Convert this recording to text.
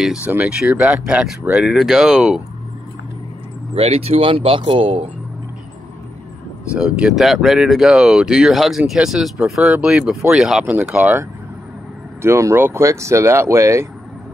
So make sure your backpack's ready to go. Ready to unbuckle. So get that ready to go. Do your hugs and kisses, preferably before you hop in the car. Do them real quick so that way.